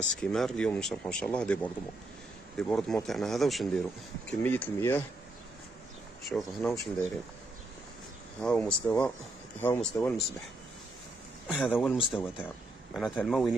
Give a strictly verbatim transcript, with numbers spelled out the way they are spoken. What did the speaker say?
Skimmer. اليوم نشرحوا ان شاء الله débordement. Débordement تاعنا هذا واش نديرو؟ كمية المياه، شوف هنا واش مدايرين. ها هو مستوى، ها هو مستوى المسبح، هذا هو المستوى تاعو، معناتها الماء وين.